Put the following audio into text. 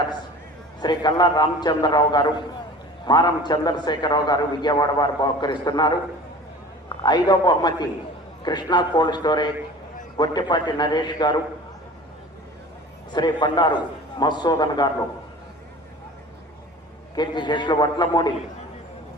శ్రీ కల్లా రామచంద్రరావు గారు, మారం చంద్రశేఖరరావు గారు విజయవాడ వారు బహుకరిస్తున్నారు. ఐదో బహుమతి కృష్ణా కోల్డ్ స్టోరేజ్ గొట్టిపాటి నరేష్ గారు, శ్రీ బండారు మధుసూదన్ గారు, కీర్తిశేషులు వడ్లమూడి.